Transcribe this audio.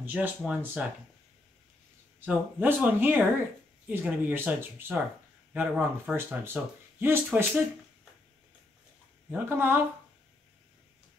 Just 1 second. So this one here is going to be your sensor. Sorry, got it wrong the first time. So you just twist it. It'll come off.